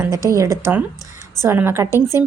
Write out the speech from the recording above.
வந்துட்டு எடுத்தோம். ஸோ நம்ம கட்டிங்ஸையும்.